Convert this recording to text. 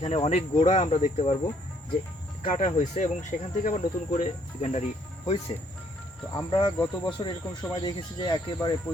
এখানে অনেক গোড়া আমরা দেখতে পারবো যে কাটা হয়েছে এবং সেখান থেকে আবার নতুন করে গেন্ডারি হয়েছে। তো আমরা গত বছর এরকম সময় দেখেছি যে একেবারে